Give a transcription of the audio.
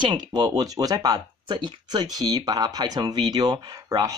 我再把这一题把它拍成 video，然后。